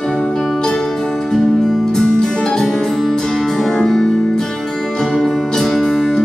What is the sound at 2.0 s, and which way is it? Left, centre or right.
Music, centre.